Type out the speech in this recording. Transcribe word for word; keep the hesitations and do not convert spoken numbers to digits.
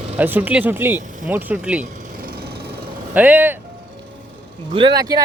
अरे सुटली सुटली, मूठ सुटली. अरे गुरं राखी.